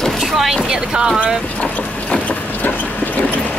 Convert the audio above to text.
Trying to get the car home.